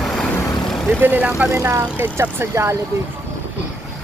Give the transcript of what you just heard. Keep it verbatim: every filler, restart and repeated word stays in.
Bibili lang kami ng ketchup sa Jollibee.